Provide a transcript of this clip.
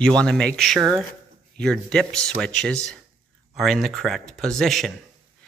You want to make sure your dip switches are in the correct position.